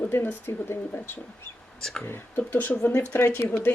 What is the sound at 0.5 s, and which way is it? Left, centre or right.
Speech, left.